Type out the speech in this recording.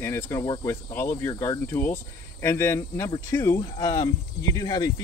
And it's going to work with all of your garden tools. And then number two, you do have a